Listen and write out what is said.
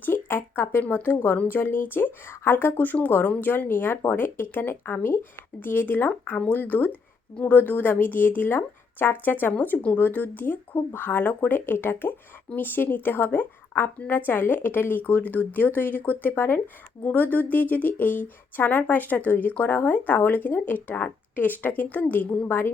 এক কাপের মতন গরম জল নিয়েছি। হালকা কুসুম গরম জল নেওয়ার পরে এখানে আমি দিয়ে দিলাম আমুল দুধ, গুঁড়ো দুধ আমি দিয়ে দিলাম 4 চা চামচ গুঁড়ো দুধ দিয়ে খুব ভালো করে এটাকে মিশিয়ে নিতে হবে। আপনারা চাইলে এটা লিকুইড দুধ দিয়েও তৈরি করতে পারেন। গুঁড়ো দুধ দিয়ে যদি এই ছানার পায়েসটা তৈরি করা হয় তাহলে কিন্তু এটা টেস্টটা কিন্তু দ্বিগুণ বাড়িয়ে।